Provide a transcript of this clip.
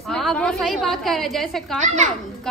हाँ वो सही बात कह रहे हैं, जैसे काटना।